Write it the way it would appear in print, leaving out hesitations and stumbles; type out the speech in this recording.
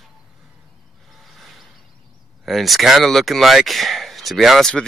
And it's kind of looking like, to be honest with